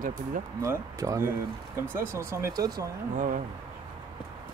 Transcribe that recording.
T'as pris ça? Ouais. Carrément. Comme ça, sans méthode, sans rien. Ouais.